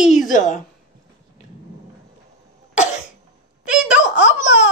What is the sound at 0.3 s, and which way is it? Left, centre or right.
Speech, left.